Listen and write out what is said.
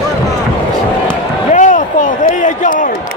Beautiful, there you go.